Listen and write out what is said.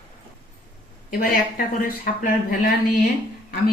এবার একটা করে শাপলার ভেলা নিয়ে আমি